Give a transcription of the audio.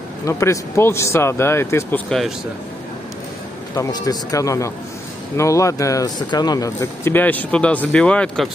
Ну, полчаса, да, и ты спускаешься. Потому что ты сэкономил. Ну ладно, сэкономил. Так тебя еще туда забивают, как